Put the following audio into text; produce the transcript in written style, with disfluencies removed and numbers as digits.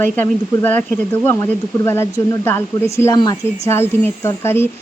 সবাইকে আমি দুপুরবেলা খেতে দেবো। আমাদের দুপুরবেলার জন্য ডাল করেছিলাম, মাছের ঝাল, ডিমের তরকারি।